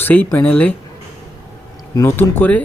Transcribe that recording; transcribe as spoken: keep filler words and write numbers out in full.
সেই প্যানেলে নতুন করে।